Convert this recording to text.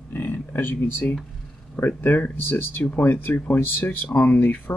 And as you can see right there, it says 2.3.6 on the